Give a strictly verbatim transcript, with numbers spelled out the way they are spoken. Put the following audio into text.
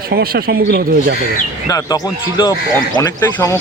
সমস্যার সম্মুখীন হতে হয়েছে আপনাদের? না, তখন ছিল অ- অনেকটাই।